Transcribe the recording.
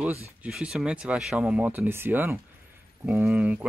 Dificilmente você vai achar uma moto nesse ano com